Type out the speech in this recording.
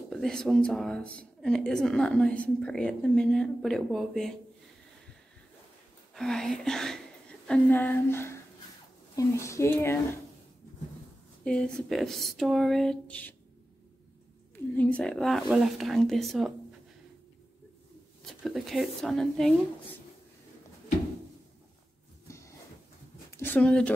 But this one's ours, and it isn't that nice and pretty at the minute, but it will be. Alright, and then in here is a bit of storage and things like that. We'll have to hang this up to put the coats on and things. Some of the